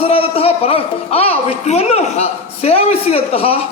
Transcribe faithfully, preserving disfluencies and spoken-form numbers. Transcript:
ದಾಸರಾದಂತಹ ಪರ ಆ ವಿಷ್ಣುವನ್ನು ಸೇವಿಸಿದಂತಹ.